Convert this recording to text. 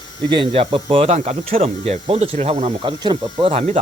이게 이제 뻣뻣한 가죽처럼 이게 본드 칠을 하고 나면 가죽처럼 뻣뻣합니다.